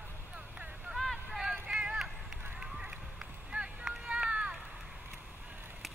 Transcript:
Go, Julia!